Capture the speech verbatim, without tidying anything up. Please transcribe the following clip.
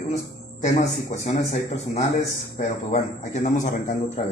Unos temas y cuestiones ahí personales, pero pues bueno, aquí andamos arrancando otra vez.